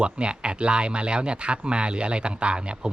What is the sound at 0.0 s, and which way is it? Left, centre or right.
Speech, right.